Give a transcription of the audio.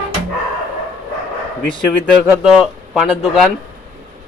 বিশ্ববিখ্যাত পানের দোকান।